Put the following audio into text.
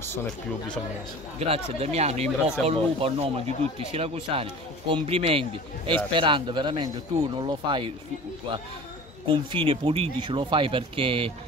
Persone più bisognose. Grazie Damiano, in bocca al lupo a nome di tutti i siracusani, complimenti. Grazie. E sperando veramente, tu non lo fai con fini politici, lo fai perché